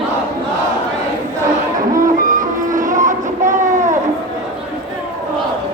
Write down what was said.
রাজপথ।